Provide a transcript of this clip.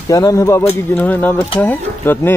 क्या नाम है बाबा जी जिन्होंने नाम रखा है? रत्नेश।